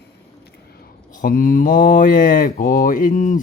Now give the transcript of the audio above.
혼모의 고인.